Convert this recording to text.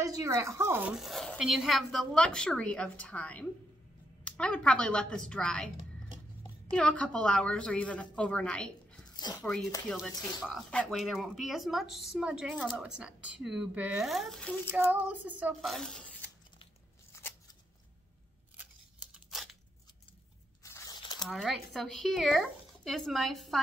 As you're at home and you have the luxury of time, I would probably let this dry, you know, a couple hours or even overnight before you peel the tape off. That way there won't be as much smudging, although it's not too bad. Here we go. This is so fun. All right, so here is my final.